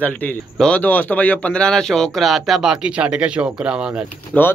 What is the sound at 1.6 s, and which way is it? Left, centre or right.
Speech, centre.